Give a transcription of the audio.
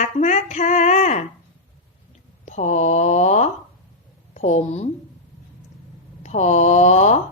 รักมากค่ะ ผอ ผม ผอ